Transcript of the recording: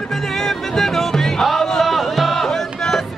بلي في ذنوبي. الله الله. والناس.